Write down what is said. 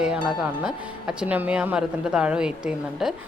ആണ് കാണുന്നത്. അച്ഛനും അമ്മയും ആ മരത്തിന്റെ താഴെ വെയിറ്റ് ചെയ്യുന്നുണ്ട്.